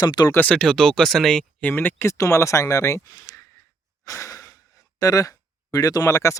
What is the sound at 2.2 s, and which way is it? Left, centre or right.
Speech, left.